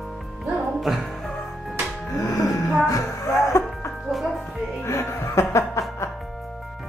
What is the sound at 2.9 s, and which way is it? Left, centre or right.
Music, left.